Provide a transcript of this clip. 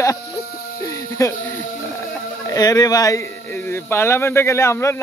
এরে ভাই, পার্লামেন্টে গেলে আমরা।